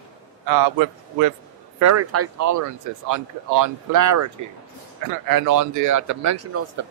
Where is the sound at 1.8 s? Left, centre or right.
Right.